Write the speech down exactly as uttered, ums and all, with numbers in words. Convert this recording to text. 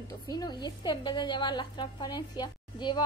Fino, y este, en vez de llevar las transparencias, lleva